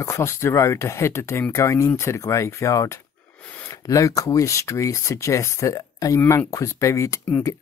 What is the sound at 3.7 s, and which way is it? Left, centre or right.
Speech, left.